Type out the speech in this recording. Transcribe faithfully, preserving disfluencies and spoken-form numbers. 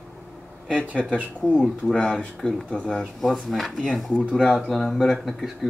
Egyhetes kulturális körutazás, bazd meg, ilyen kulturáltlan embereknek is.